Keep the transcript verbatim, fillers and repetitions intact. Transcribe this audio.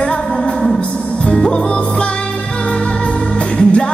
I was flying high, and I.